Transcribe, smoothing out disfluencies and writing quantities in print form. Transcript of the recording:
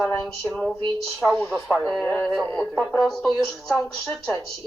Im się mówić. Szału dostają, nie? Chcą o tym Po prostu już chcą krzyczeć.